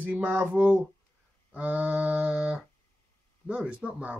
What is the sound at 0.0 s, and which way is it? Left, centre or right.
Speech, right.